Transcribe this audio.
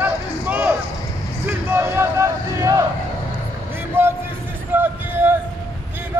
Ρατσισμός! Ζήτω η αναρχία! Οι μπάτσοι στις πλατείες.